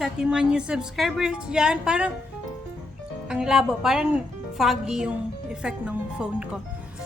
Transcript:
Sa ating mga new subscribers dyan, parang ang labo, parang foggy yung effect ng phone ko.